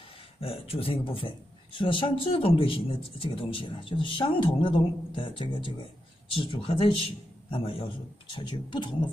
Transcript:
组成一个部分。所以说像这种类型的这个东西呢，就是相同的这个字组合在一起，那么要是采取不同的。